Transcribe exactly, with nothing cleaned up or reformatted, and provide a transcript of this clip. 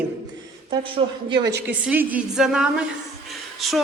Так що, дівчатки, слідіть за нами. Що